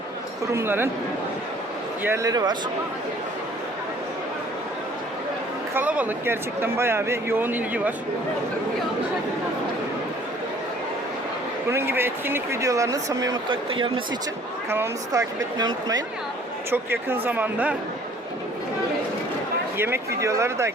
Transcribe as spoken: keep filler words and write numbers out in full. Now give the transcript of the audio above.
Kurumların yerleri var. Kalabalık, gerçekten bayağı bir yoğun ilgi var. Bunun gibi etkinlik videolarının Sami Mutfak'ta gelmesi için kanalımızı takip etmeyi unutmayın. Çok yakın zamanda yemek videoları da